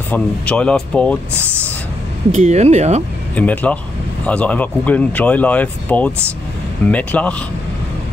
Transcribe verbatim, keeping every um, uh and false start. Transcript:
Von Joylife Boats gehen, ja. In Mettlach. Also einfach googeln Joylife Boats Mettlach.